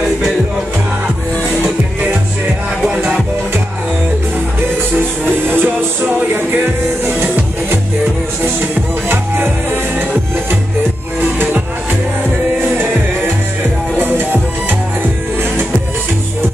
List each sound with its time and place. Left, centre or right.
2.8 s music: centre
4.9 s music: right
6.0 s music: right
9.1 s music: right
11.1 s music: right
13.9 s music: right